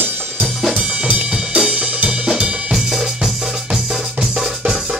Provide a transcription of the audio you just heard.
(no speech)